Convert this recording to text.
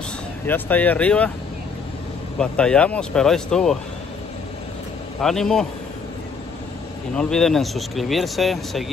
Ya está ahí arriba. Batallamos, pero ahí estuvo. Ánimo. Y no olviden en suscribirse, seguir.